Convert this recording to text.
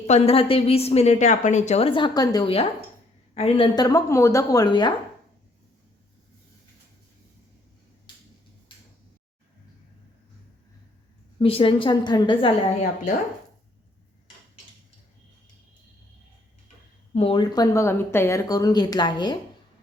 15 ते 20 मिनिटे आपण याच्यावर झाकण देऊया आणि नंतर मग मोदक वळूया. मिश्रण छान थंड झालं आहे आपलं. मोल्ड पण बघा मी तयार करून घेतला आहे.